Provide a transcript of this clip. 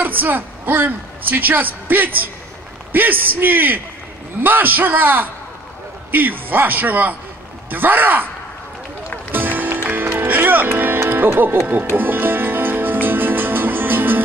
Сердца будем сейчас петь песни нашего и вашего двора. Вперед!